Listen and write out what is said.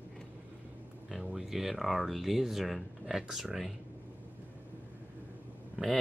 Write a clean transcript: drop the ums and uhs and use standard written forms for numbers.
And we get our Lizard X-ray. Man.